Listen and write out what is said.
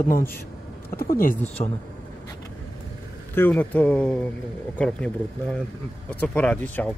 A tylko nie jest zniszczony. Tył no to okropnie brudny, ale no co poradzić, auto.